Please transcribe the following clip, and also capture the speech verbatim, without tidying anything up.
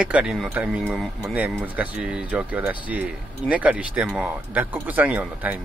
稲刈りのタイミングもね、難しい状況だし、稲刈りしても脱穀作業のタイミング。